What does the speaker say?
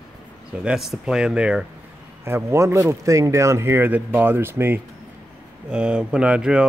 So that's the plan there. I have one little thing down here that bothers me. When I drill